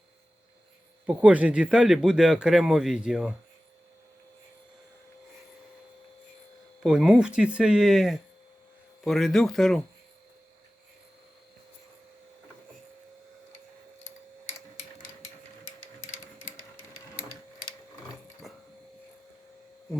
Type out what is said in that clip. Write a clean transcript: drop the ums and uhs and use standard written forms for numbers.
По кожній деталі буде окремо відео. По муфті цієї, по редуктору.